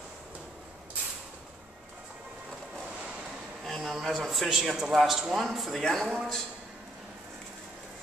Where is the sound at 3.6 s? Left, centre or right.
Centre.